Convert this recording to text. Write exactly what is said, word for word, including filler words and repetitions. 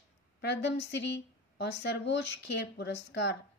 पद्मश्री और सर्वोच्च खेल पुरस्कार।